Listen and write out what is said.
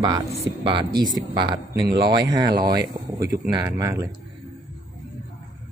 บาท 10 บาท 20 บาท 100 500 โอ้โหยุคนานมากเลย